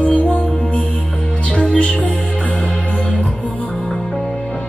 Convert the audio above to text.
望你沉睡的轮廓。